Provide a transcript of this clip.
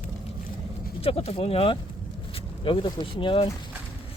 이쪽 것도 보면 여기도 보시면.